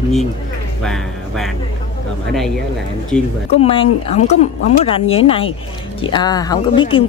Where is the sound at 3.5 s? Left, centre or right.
Left.